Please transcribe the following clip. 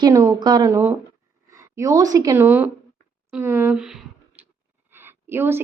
உட்காரணும், யோசிக்கணும்.